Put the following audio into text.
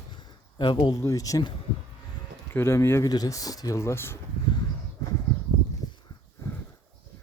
Ev olduğu için göremeyebiliriz yıllar.